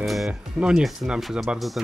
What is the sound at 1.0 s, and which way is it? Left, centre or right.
Speech, right.